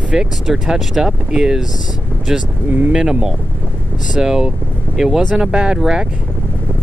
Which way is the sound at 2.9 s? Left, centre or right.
Centre.